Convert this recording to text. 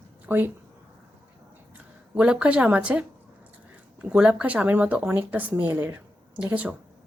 ওই গোলাপখাস আম আছে, গোলাপখাস আমের মতো অনেকটা স্মেলের, দেখেছো?